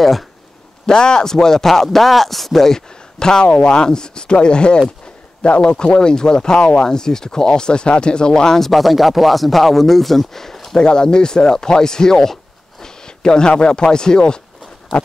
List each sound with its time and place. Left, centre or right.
0.8 s speech: left; by 2.8 s centre
2.9 s speech: left
8.5 s speech: centre
10.8 s speech: left